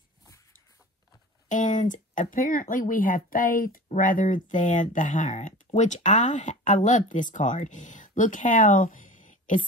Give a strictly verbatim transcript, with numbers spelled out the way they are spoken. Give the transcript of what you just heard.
And apparently we have faith rather than the Hierophant, which I, I love this card. Look how it's